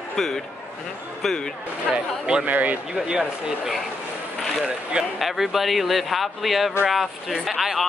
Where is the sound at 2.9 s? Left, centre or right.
Centre.